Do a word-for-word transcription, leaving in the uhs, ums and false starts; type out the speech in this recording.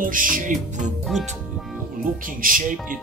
Shape, good looking shape. It.